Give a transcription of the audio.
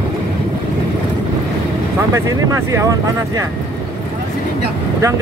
Sampai sini masih awan panasnya? Kalau sini enggak. Udah.